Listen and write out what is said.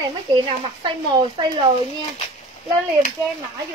Này mấy chị nào mặc size M, size L nha. Lên liền cho em mã.